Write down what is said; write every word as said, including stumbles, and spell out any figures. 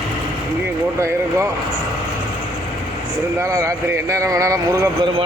இங்கேயும் கூட்டம் இருக்கும். இருந்தாலும் ராத்திரி எந்நேரம் வேணாலும் முருகப்பெருமான்.